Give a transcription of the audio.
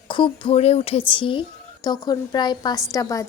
খুব ভোরে উঠেছি, তখন প্রায় 5টা বাজে।